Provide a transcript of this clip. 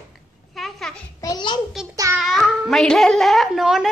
ใช่ค่ะ ไปเล่นกันต่อ ไม่เล่นแล้วนอนได้